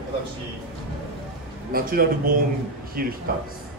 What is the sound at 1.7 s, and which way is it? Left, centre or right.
A man's voice, right.